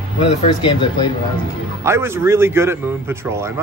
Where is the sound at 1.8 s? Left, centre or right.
Centre.